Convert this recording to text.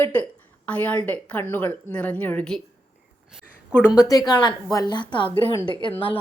കേട്ട് അയാളുടെ കണ്ണുകൾ നിറഞ്ഞൊഴുകി. കുടുംബത്തെ കാണാൻ വല്ലാത്ത ആഗ്രഹമുണ്ട്, എന്നാൽ.